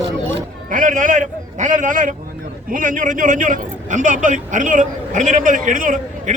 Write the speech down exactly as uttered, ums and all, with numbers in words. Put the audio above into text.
നാലായിരം, നാലായിരം, നാലായിരം, നാലായിരം, മൂന്ന്, അഞ്ഞൂറ്, അഞ്ഞൂറ്, അഞ്ഞൂറ്, അമ്പത്, അമ്പത്, അറുന്നൂറ്, അറുന്നൂറ്റമ്പത്, എഴുന്നൂറ്.